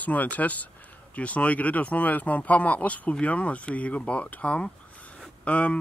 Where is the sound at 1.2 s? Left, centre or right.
Left.